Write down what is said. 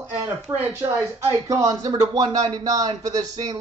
And a franchise icons number to 199 for the St.